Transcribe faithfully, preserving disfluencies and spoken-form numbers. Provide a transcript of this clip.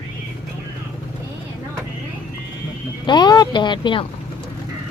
แดดแดดพี่น้อง